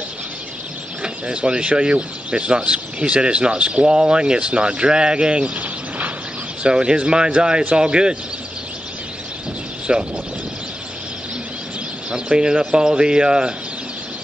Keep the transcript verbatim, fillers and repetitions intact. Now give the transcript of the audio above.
I just wanted to show you, it's not, he said it's not squalling, it's not dragging. So in his mind's eye, it's all good. So I'm cleaning up all the uh,